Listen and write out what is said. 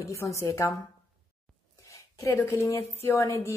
Di Fonseca. Credo che l'iniezione di